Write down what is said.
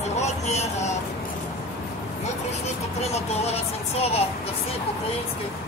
Сьогодні ми прийшли підтримати Олега Сенцова та всіх українських.